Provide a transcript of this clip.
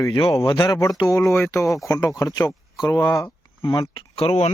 જો વધારે પડતું ઓલું હોય તો ખોટો ખર્ચો કરવો.